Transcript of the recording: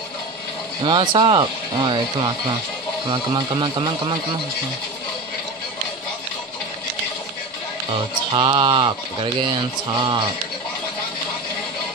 I'm on top. Alright, come on, come on. Come on, come on, come on, come on, come on, come on, come on. Oh, top. I gotta get on top.